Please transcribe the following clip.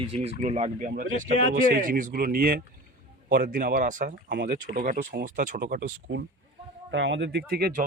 জিনিসগুলো লাগবে আমরা চেষ্টা করবো সেই জিনিসগুলো নিয়ে পরের দিন আবার আসার। আমাদের ছোটোখাটো সংস্থা, ছোটোখাটো স্কুল, তাই আমাদের দিক থেকে।